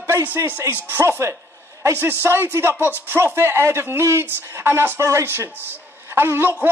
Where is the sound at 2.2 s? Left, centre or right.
Right.